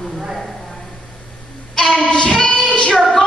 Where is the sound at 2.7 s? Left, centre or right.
Left.